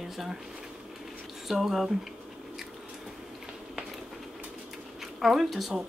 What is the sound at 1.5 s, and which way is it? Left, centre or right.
Speech, centre.